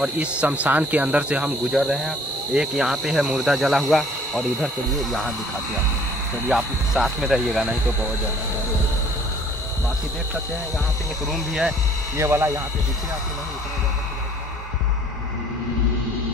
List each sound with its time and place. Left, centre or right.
0.0 s speech: centre
1.7 s speech: centre
6.5 s speech: centre
11.3 s speech: centre
12.2 s speech: right